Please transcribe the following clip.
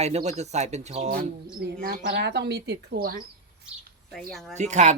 นึกว่าจะใส่เป็นช้อน นี่น้ำปลาร้าต้องมีติดครัวฮะ ใส่อย่างละ ที่ขาด